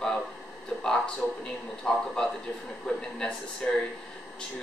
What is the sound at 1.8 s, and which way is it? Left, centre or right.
Speech, centre.